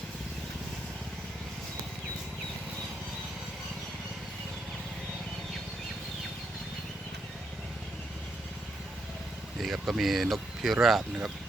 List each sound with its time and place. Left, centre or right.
9.6 s speech: centre